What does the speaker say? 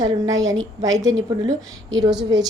ఉన్నాయి అని వైద్య నిపుణులు ఈరోజు వేచి.